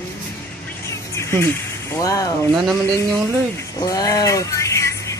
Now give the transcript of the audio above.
Wow. Una naman din yung Lord. Wow.